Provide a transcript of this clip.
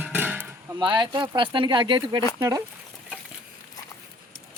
మా అయితే ప్రస్తుతానికి అగ్గి అయితే పెట్టేస్తున్నాడు.